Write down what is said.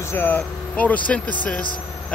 Photosynthesis.